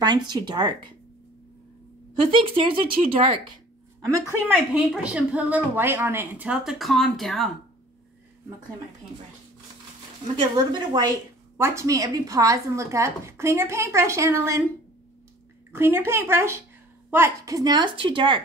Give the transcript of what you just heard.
Mine's too dark. Who thinks theirs are too dark? I'm gonna clean my paintbrush and put a little white on it and tell it to calm down. I'm gonna clean my paintbrush. I'm gonna get a little bit of white. Watch me, everybody pause and look up. Clean your paintbrush, Annalyn. Clean your paintbrush. Watch, because now it's too dark.